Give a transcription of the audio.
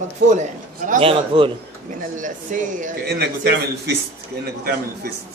مقفولة يعني خلاص. هي مقفولة. من ال C. كأنك بتعمل ال fist، كأنك بتعمل ال fist.